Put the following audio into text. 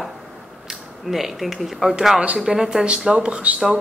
Nee, ik denk niet. Oh, trouwens, ik ben net tijdens het lopen gestoken.